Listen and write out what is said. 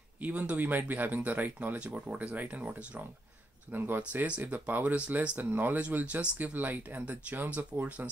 Even though we might be having the right knowledge about what is right and what is wrong. So then God says, if the power is less, the knowledge will just give light and the germs of old.